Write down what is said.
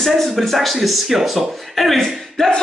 Senses, but it's actually a skill. So anyways, that's